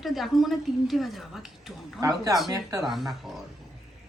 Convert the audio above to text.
এখন মনে হয় 3টে বাজে, বাবা কি টন টন কালকে আমি একটা রান্না করবো।